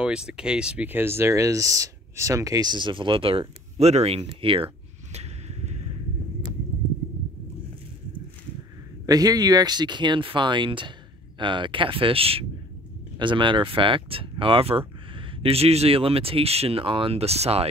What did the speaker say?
Always the case because there is some cases of littering here. But here you actually can find catfish, as a matter of fact. However, there's usually a limitation on the size.